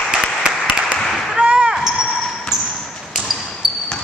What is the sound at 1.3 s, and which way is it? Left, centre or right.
Basketball bounce, right.